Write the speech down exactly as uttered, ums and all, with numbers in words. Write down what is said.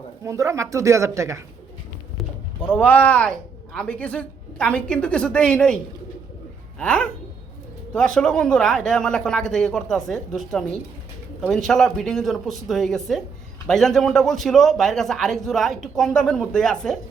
বন্ধুরা, মাত্র দুই হাজার টাকা। বড় ভাই, আমি কিছু আমি কিন্তু কিছু দেই নাই। হ্যাঁ, তো আসলে বন্ধুরা, এটা আমার এখন আগে থেকে করতে আছে দুষ্টামি। তবে ইনশাল্লাহ ব্রিডিংয়ের জন্য প্রস্তুত হয়ে গেছে। ভাইজান যেমনটা বলছিল, ভাইয়ের কাছে আরেক জোড়া একটু কম দামের মধ্যেই আছে।